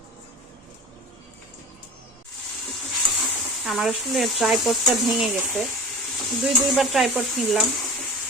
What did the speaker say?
আমার আসলে ট্রাইপডটা ভেঙে গেছে, দুইবার ট্রাইপড কিনলাম।